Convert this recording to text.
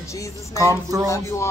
In Jesus' name, we love Come through. you all.